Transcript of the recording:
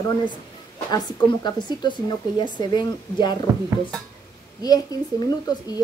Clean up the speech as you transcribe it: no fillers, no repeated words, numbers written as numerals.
Así como cafecitos, sino que ya se ven ya rojitos. 10, 15 minutos y